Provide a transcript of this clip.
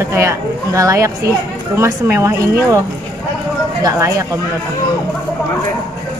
Kayak nggak layak sih rumah semewah ini loh, nggak layak kalau menurut aku.